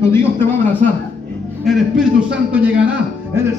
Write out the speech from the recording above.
Dios te va a abrazar. El Espíritu Santo llegará. El